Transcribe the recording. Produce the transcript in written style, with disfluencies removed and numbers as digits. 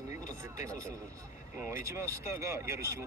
の言うこと絶対になっちゃう。そうそうそう。もう一番下がやる仕事。